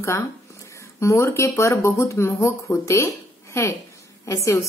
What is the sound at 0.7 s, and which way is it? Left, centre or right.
Speech, left.